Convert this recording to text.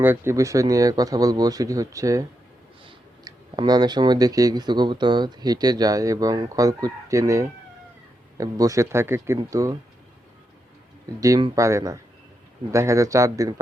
একটি বিষয় নিয়ে কথা বলবো, সেটি হচ্ছে আমরা অনেক সময় দেখি কিছু কবুতর হিটে যায় এবং খড়কুট টেনে বসে থাকে, কিন্তু ডিম পারে না। দেখা যায় 4 দিন।